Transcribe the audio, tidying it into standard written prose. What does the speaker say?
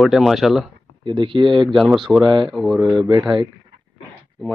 है माशाल्लाह। ये देखिए एक जानवर सो रहा है और बैठा है एक।